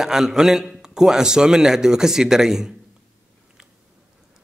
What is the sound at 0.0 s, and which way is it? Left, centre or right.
Speech, centre.